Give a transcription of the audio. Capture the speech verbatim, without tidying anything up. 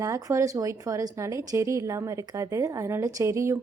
Black forest, white ஃபாரஸ்ட்னாலே செரி இல்லாமல் இருக்காது. அதனால் செரியும்.